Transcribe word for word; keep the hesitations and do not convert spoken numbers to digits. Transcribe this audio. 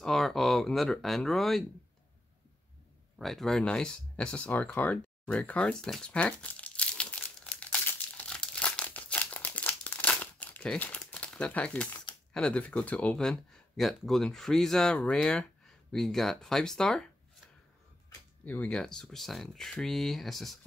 R of another android. Right, very nice. S S R card. Rare cards. Next pack. Okay, that pack is kinda difficult to open. We got Golden Frieza, rare. We got five star. Here we got Super Saiyan three, S S